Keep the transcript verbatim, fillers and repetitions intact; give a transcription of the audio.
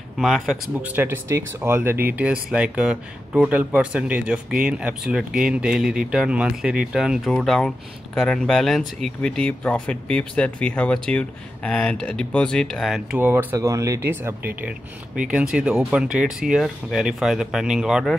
Myfxbook statistics, all the details like uh, total percentage of gain, absolute gain, daily return, monthly return, drawdown, current balance, equity, profit pips that we have achieved, and deposit, and two hours ago only it is updated. We can see the open trades here, verify the pending orders.